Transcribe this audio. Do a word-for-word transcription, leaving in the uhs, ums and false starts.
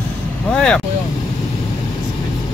Maya.